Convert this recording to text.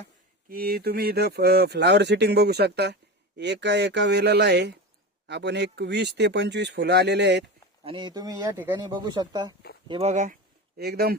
की तुम्ही इथं फ्लावर सेटिंग बघू शकता. एका एका वेलाला आहे आपण एक 20 ते 25 फुलं आलेले आहेत. आणि तुम्ही या ठिकाणी बघू शकता, हे बघा एकदम.